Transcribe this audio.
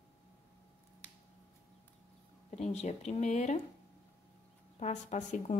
Prendi a primeira, passo pra segunda.